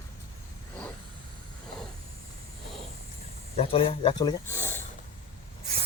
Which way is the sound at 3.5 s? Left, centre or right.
Centre.